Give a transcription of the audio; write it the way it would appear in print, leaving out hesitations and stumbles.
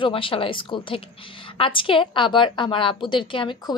রুমাশালা school থেকে। আজকে আবার আমার আপুদেরকে আমি খুবই